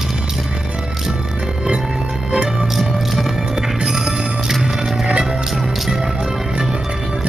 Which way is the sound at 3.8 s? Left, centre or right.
Centre.